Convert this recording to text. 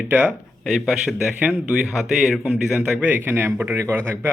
এটা এই পাশে দেখেন দুই হাতে এরকম ডিজাইন থাকবে, এখানে এমব্রয়ডারি করা থাকবে।